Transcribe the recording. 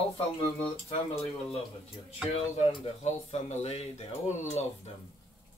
Whole family will love it. Your children, the whole family, they all love them.